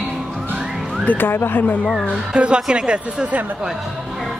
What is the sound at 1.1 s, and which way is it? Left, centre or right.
Speech, left.